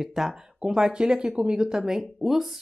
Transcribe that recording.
Tá? Compartilha aqui comigo também os